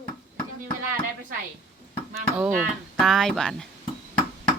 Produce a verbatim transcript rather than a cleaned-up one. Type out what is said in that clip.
สิมีเวลาได้ไปใส่มา โอ้ งาน ตายบาด